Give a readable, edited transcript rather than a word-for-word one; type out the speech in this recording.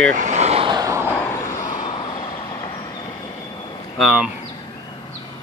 Here.